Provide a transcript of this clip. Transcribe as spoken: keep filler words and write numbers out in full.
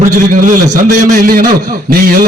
பிடிச்சிருக்கிறது இல்ல சந்தேகமே இல்லைங்கன்னா நீங்க.